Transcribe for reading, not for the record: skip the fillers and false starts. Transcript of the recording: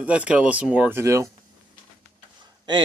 That's got a little some work to do.